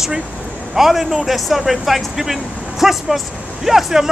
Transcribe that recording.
All they know, they celebrate Thanksgiving, Christmas. You ask the